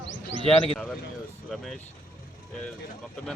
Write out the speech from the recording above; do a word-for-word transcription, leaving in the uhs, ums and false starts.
విజయానికి. రమేష్, మొత్తం.